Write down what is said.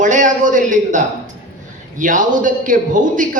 ಹೊಳೆಯಾಗೋದೆಲ್ಲಿಂದ? ಯಾವುದಕ್ಕೆ ಭೌತಿಕ.